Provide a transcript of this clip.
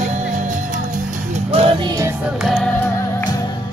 Worthy is the Lamb.